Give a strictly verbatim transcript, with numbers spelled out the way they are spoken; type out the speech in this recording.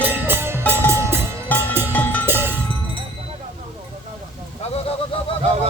Go, go, go, go, go, go.